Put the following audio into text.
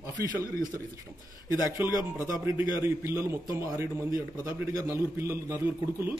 అఫీషియల్గా రిజిస్టర్ చేసి ఇచ్చినాం. ఇది యాక్చువల్గా ప్రతాప్ రెడ్డి గారి పిల్లలు మొత్తం 6-7 మంది, అంటే ప్రతాప్ రెడ్డి గారు నలుగురు పిల్లలు, నలుగురు కొడుకులు.